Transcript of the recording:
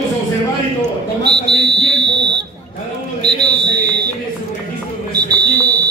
Observar y tomar también tiempo. Cada uno de ellos tiene su registro respectivo.